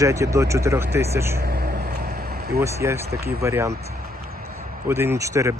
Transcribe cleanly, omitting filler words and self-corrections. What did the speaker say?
Бюджеті до 4000. І ось є ось такий варіант. 1,4.